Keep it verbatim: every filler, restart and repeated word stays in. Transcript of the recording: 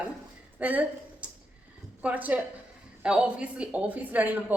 അതായത് കുറച്ച് ഓഫീസിൽ ഓഫീസിലാണെങ്കിൽ നമുക്ക്.